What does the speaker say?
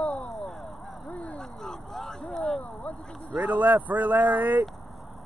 3, 2, 1, 2, 3. 3 to left for Larry.